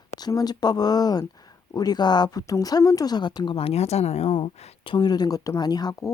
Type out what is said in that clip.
질문지법은 우리가 보통 설문조사 같은 거 많이 하잖아요. 종이로 된 것도 많이 하고.